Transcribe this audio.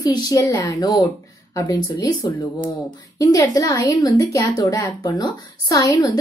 Anode அப்படின்னு சொல்லி சொல்லுவோம். இந்த இடத்துல அயன் வந்து கேத்தோட ஆக்ட் பண்ணும். சோ அயன் வந்து